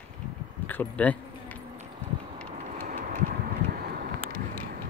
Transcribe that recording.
Could be.